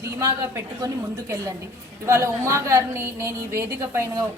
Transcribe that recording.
ధీమాగా పెట్టుకొని ముందుకెళ్ళండి. ఇవాళ ఉమా గారిని నేను ఈ వేదిక పైన.